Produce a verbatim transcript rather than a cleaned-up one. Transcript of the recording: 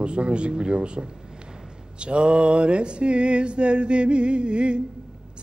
Musun? Müzik biliyor musun? Çaresiz derdimin.